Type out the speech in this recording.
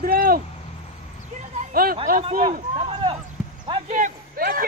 Ladrão! Ô, fundo! Vai, Diego! Vai, Diego!